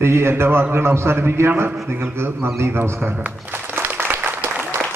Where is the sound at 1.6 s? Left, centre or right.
Right.